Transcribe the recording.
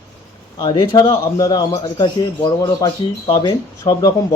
আর এছাড়া আপনারা আমার কাছে বড় বড় পাখি পাবেন, সব রকম।